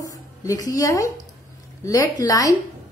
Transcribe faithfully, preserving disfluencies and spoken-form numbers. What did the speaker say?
लिख लिया है। Let line.